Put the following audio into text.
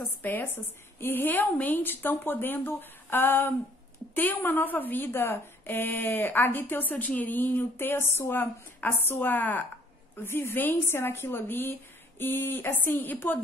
Peças e realmente estão podendo ter uma nova vida, ali ter o seu dinheirinho, ter a sua vivência naquilo ali e assim, e poder.